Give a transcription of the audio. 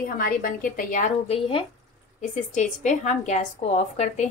हमारी बनके तैयार हो गई है। इस स्टेज पे हम गैस को ऑफ करते हैं।